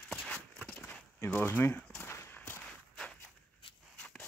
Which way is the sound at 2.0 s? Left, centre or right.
Left.